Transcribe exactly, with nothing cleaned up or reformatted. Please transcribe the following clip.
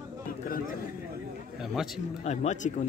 है माछी मुड़ा। माछी।